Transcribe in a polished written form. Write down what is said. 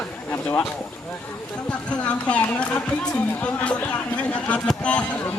หน้าประตูอะ สำหรับสนาม2นะครับพี่ฉีเป็นกรรมการให้นะครับ แล้วก็สนาม